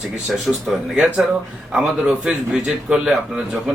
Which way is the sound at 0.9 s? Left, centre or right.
Centre.